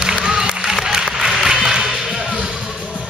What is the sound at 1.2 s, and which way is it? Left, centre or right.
Applause, centre.